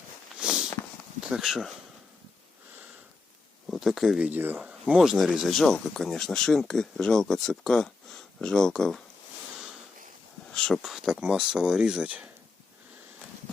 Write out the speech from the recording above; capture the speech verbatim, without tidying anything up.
Так що отаке відео. Можна різати, жалко, конечно, шинки, жалко цепка, жалко, щоб так масово різати.